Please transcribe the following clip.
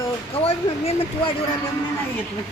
कवा मी म्हणते वाडीवर आले, मी नाही येत.